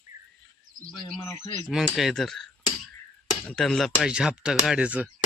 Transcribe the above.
मग काय तर, आणि त्यांना पाहिजे हप्ता गाडीचं.